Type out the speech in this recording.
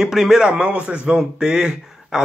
Em primeira mão vocês vão ter a